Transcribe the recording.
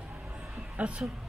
Aso.